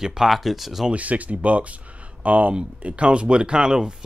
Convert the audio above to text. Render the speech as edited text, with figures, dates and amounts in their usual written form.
Your pockets. It's only 60 bucks. It comes with a kind of